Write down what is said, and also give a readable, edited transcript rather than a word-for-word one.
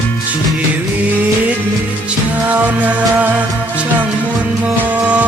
ชีวิตชาวนา ช่างมนมอ